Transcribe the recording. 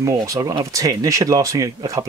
More, so I've got another 10. This should last me a couple